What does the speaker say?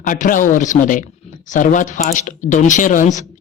18 ओव्हर्समध्ये. सर्वात fast 200 runs.